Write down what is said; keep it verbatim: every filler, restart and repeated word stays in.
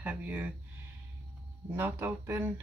Have you not open?